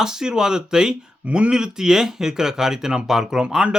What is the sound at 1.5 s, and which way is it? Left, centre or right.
Speech, centre.